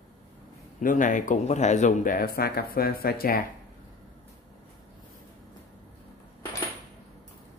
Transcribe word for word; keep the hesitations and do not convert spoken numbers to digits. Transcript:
Nước này cũng có thể dùng để pha cà phê, pha trà.